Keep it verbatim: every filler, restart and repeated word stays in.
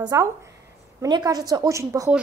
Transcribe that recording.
Зал. Мне кажется, очень похоже.